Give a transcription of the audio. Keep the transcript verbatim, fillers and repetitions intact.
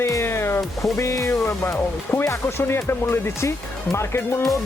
খুবই খুবই আকর্ষণীয় একটা মূল্য দিচ্ছি। মার্কেট মূল্য।